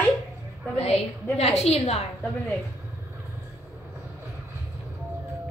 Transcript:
Dat ben ik. Dit ben Ja, ik zie hem daar. Dat ben ik.